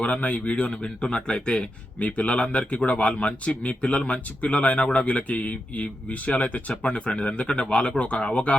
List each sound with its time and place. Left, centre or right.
0.0 s a man's voice: left
2.0 s a man's voice: left